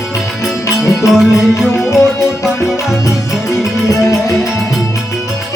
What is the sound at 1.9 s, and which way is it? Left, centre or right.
Music, left.